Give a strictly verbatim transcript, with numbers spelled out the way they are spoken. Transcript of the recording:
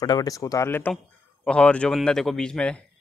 फटाफट इसको उतार लेता हूँ। और जो बंदा देखो बीच में।